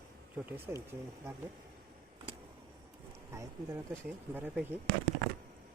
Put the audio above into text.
छोटे साईजचे लागले आहेत मित्रांनो तसे बऱ्यापैकी.